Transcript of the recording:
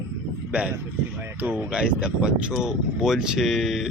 ব্যাস। তো গাইস দেখো পাচ্ছ বলছে।